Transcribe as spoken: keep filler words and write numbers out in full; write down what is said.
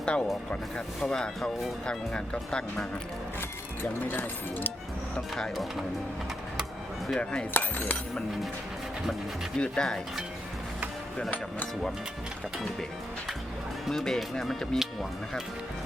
เต้าออกก่อนนะครับ เพราะว่าเขาทางโรงงานเขาตั้งมา ยังไม่ได้ศูนย์ต้องคลายออกหน่อยนึง เพื่อให้สายเบรกนี่มัน มันยืดได้ เพื่อเราจะมาสวมกับมือเบรก มือเบรกเนี่ยมันจะมีห่วงนะครับ